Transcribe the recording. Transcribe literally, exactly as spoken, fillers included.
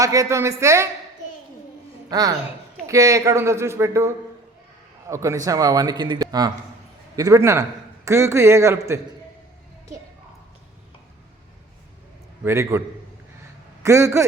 కేత్వం ఇస్తే ఆ, కే ఎక్కడుందో చూసి పెట్టు. ఒక్క నిమిషం, అవన్నీ కిందికి. ఆ, ఇది పెట్టినానా? కుకు ఏ కలిపితే? Very good. కుకు.